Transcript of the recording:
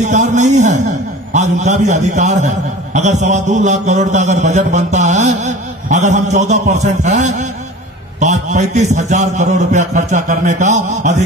अधिकार नहीं है, आज उनका भी अधिकार है। अगर 2.25 लाख करोड़ का अगर बजट बनता है, अगर हम 14% है तो आज 35,000 करोड़ रुपया खर्चा करने का अधिकार।